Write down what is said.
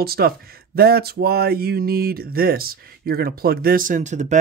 Stuff. That's why you need this. You're going to plug this into the back.